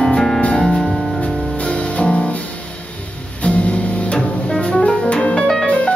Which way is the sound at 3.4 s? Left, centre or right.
Left.